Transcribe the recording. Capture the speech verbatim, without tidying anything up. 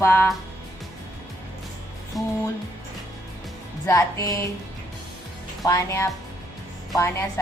चूल, जाते, पाण्या पाण्यासाठी.